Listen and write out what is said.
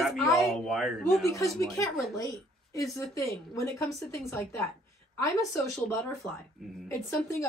Got me all wired. Well, because we can't relate is the thing when it comes to things like that. I'm a social butterfly. Mm-hmm. It's something.